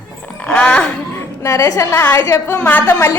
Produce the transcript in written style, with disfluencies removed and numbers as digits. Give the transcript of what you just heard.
నరేష్ అన్న హాయ్ చెప్పు. మాతో మళ్ళీ.